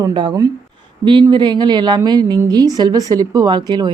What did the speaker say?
உண்டாகும். வீண் விரயங்கள் எல்லாமே நீங்கி செல்வ செழிப்பு வாழ்க்கையில்.